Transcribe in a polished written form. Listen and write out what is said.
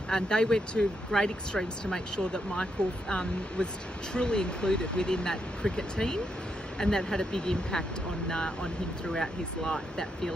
And they went to great extremes to make sure that Michael was truly included within that cricket team, and that had a big impact on him throughout his life, that feeling.